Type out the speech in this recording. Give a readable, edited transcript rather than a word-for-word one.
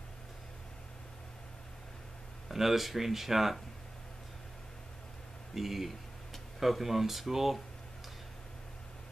Another screenshot. The Pokemon School.